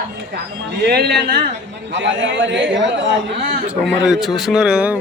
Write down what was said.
So మరి చూస్తున్నారు కదా.